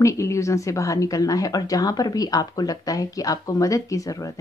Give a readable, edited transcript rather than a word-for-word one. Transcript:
अपने इल्यूजन से बाहर निकलना है और जहां पर भी आपको लगता है कि आपको मदद की ज़रूरत।